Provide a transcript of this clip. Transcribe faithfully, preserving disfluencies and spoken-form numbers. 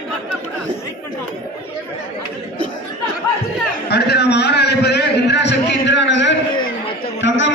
அடுத்து நாம் ஆட அழைப்பது இந்திரா சக்தி இந்திரா நகர் தங்கம்.